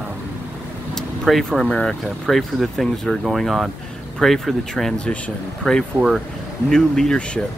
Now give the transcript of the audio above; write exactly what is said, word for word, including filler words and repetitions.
Um, pray for America. Pray for the things that are going on. Pray for the transition. Pray for new leadership.